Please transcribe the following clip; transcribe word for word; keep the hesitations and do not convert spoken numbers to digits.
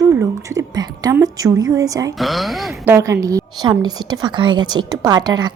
লোক, যদি ব্যাগটা আমার চুরি হয়ে যায়। দরকার নেই। সামনের সিটটা ফাঁকা হয়ে গেছে, একটু পাটা রাখ।